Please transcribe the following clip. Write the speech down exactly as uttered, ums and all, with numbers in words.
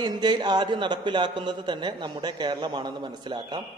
ഇന്ത്യയിൽ ആദ്യം നടപ്പിലാക്കുന്നത് തന്നെ നമ്മുടെ കേരളമാണെന്ന് മനസ്സിലാക്കാം.